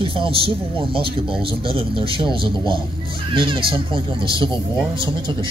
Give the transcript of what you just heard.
We found Civil War musket balls embedded in their shells in the wild, meaning at some point during the Civil War, somebody took a